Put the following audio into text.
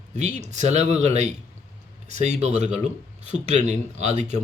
வீண் செலவுகளை செய்பவர்களும் சுக்கிரனின் ஆதிக்கம்.